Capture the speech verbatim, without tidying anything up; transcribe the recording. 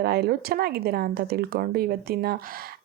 ಎಲ್ಲರೂ ಚೆನ್ನಾಗಿದ್ದೀರಾ ಅಂತ ತಿಳ್ಕೊಂಡು ಇವತ್ತಿನ.